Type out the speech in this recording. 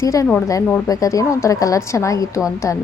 ಸೀರೆ ನೋಡಿದೆ, ನೋಡಬೇಕಾದ್ರೆ ಏನೋ ಒಂಥರ ಕಲರ್ ಚೆನ್ನಾಗಿತ್ತು ಅಂತ.